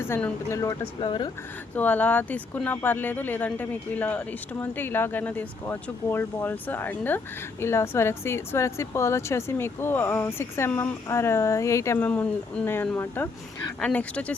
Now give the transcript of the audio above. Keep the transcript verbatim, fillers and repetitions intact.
Design ఉంటుంది lotus flower. So అలా తీసుకున్నా పర్లేదు, లేదంటే మీకు ఇలా ఇష్టం అంటే ఇలాగైనా తీసుకోవచ్చు. Gold balls and ఇలా స్వరోవ్స్కీ స్వరోవ్స్కీ పర్ల్ వచ్చేసి మీకు six mm or eight mm ఉన్నాయన్నమాట. అండ్ నెక్స్ట్ వచ్చేసి.